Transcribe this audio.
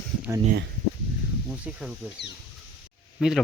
અને હું શિખર ઉપર છું. મિત્રો.